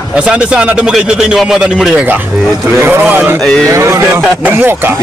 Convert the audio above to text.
Asante sana, ndĩmũgeithie thĩinĩ wa Mwathani. Mũrĩega? Ũhoro wanyu? Nĩ mwoka.